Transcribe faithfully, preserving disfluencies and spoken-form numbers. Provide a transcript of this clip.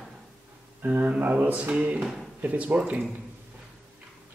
And I will see if it's working.